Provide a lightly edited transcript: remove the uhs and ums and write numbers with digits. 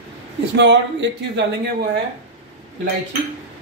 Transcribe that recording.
इसमें और एक चीज़ डालेंगे, वो है इलायची।